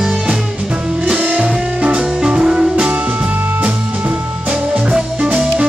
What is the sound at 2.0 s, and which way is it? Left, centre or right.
Music, centre.